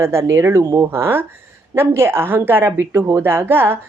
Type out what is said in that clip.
ನೆರಳು ಮೋಹ. ನಮಗೆ ಅಹಂಕಾರ ಬಿಟ್ಟು ಹೋದಾಗ.